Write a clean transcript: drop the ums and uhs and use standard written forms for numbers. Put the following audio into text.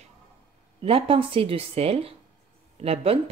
La pincée de sel, la bonne.